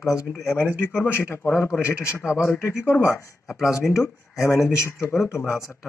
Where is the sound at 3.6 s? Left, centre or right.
Left.